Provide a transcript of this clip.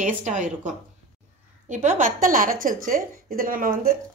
டேஸ்ட்டாக இருக்கும். இப்போ வத்தல் அரைச்சிருச்சு. இதில் நம்ம வந்து